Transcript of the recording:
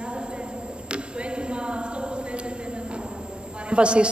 Το αίτημα αυτό που θέτεται με το παρέμβαση.